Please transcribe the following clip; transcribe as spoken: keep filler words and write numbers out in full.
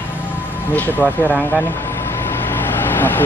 Ini situasi rangka nih masih.